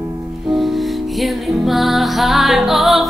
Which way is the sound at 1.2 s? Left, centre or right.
Centre.